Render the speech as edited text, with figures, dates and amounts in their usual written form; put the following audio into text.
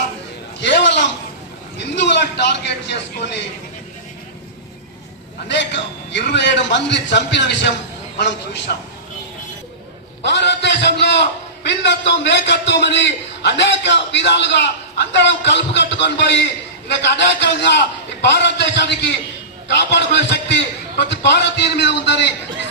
కేవలం హిందువులను టార్గెట్ చేసుకొని అనేక 27 మంది చంపిన విషయం మనం చూశాం. భారతదేశంలో భిన్నత్వం ఏకత్వం అని అనేక విధాలుగా అందరం కలుపు కట్టుకొని పోయి ఇంకా అనేకంగా ఈ భారతదేశానికి కాపాడుకునే శక్తి ప్రతి భారతీయుని మీద ఉందని.